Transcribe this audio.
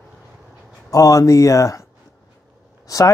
On the side